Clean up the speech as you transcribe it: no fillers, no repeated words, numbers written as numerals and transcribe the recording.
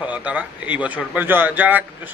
তারা এই বছর, মানে যারা